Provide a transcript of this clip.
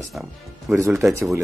В результате вылета.